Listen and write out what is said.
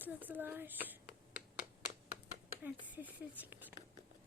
Başladılar. Ben sessizce gideyim.